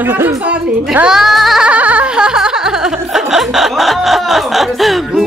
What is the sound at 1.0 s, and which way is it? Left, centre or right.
Music, centre.